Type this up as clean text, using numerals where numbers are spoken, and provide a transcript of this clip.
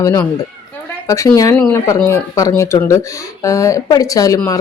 അവനുണ്ട്. പക്ഷെ ഞാനിങ്ങനെ പറഞ്ഞിട്ടുണ്ട്, പഠിച്ചാലും മാർക്ക്.